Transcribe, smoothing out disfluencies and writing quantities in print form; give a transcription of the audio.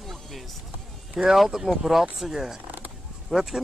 Jij altijd maar bratsen, jij. Weet je?